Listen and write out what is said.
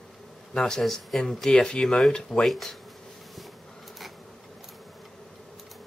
Now it says in DFU mode, wait.